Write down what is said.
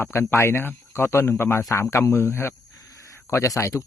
บกันไปนะครับ ก็ต้นหนึ่งประมาณ3กำมือนะครับ ก็จะใส่ทุก